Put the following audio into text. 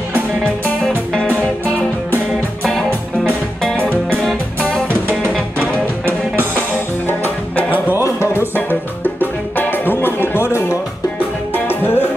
Nagomba gusoko. Numa mugore wa.